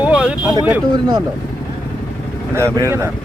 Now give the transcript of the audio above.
അതിപ്പോ കെട്ട് ഊരുന്നുണ്ടോ? മേളിലാണ്.